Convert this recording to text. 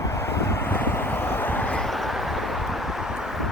(no speech)